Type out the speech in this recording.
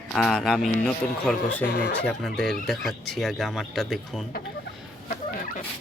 আর আমি নতুন খরগোশ এনেছি, আপনাদের দেখাচ্ছি। আগে আমারটা দেখুন।